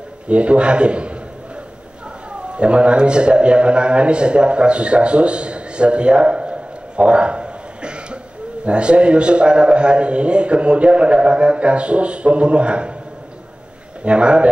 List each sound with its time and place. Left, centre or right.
0.3 s a man's voice: right
2.5 s a man's voice: right
14.0 s a man's voice: right